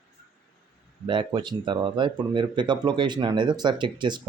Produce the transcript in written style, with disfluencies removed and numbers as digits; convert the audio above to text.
Back వచ్చిన తర్వాత ఇప్పుడు మీరు పికప్ లొకేషన్ అనేది ఒకసారి చెక్ చేసుకోండి.